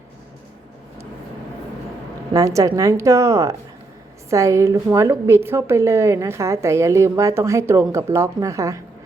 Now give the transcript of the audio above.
หลังจากนั้นก็ ใส่หัวลูกบิดเข้าไปเลยนะคะ แต่อย่าลืมว่าต้องให้ตรงกับล็อกนะคะ